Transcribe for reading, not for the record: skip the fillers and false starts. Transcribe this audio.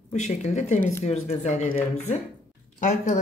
Bu şekilde temizliyoruz bezelyelerimizi. Arkadaşlar.